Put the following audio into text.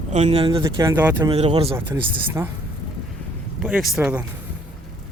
Önlerinde de kendi ATM'leri var zaten istisna. Bu ekstradan.